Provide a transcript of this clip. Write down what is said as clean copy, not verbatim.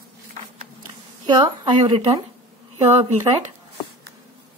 Here I have written, here I will write.